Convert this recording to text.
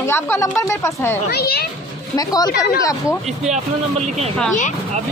आपका नंबर मेरे पास है, मैं कॉल करूँगी आपको। इस पे अपना नंबर लिखे हैं। हाँ।